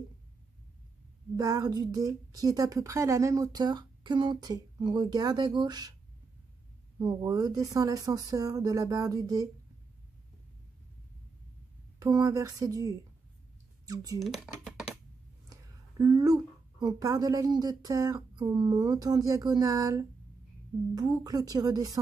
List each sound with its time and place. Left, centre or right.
1.3 s a woman's voice: centre
7.0 s a woman's voice: centre
12.0 s a woman's voice: centre
14.2 s speech: centre
15.5 s a woman's voice: centre